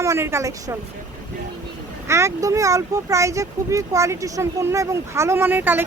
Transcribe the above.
মানের কালেকশন, একদমই অল্প প্রাইজে খুবই কোয়ালিটি সম্পন্ন এবং ভালো মানের কালেকশন।